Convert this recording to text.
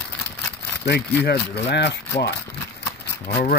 Think you had the last spot. All right.